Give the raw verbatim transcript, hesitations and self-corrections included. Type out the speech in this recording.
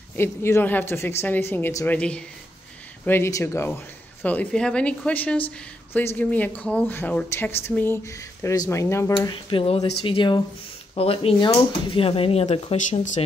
It, you don't have to fix anything. It's ready, ready to go. So if you have any questions, please give me a call or text me. There is my number below this video. Or let me know if you have any other questions.